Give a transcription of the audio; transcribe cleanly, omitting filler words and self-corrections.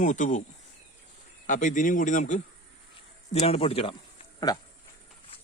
മൂത്ത് പോവും. അപ്പൊ ഇതിനും കൂടി നമുക്ക് ഇതിലാണ് പൊട്ടിച്ചിടാം കേട്ടാ.